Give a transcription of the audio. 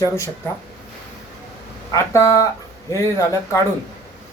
विचारू शकता. आता हे झालं काढून.